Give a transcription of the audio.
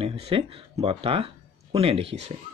হৈছে বতাহ কোনে দেখিছে।